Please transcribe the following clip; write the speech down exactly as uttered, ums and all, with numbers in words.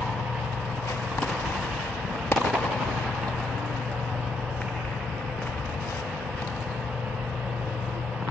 (no speech)